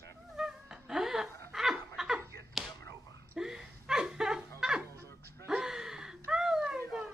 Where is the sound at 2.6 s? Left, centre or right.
Centre.